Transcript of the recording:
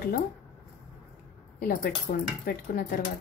ఇలా పెట్టుకోండి. పెట్టుకున్న తర్వాత.